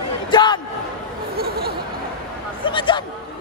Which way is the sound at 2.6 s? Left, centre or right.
Centre.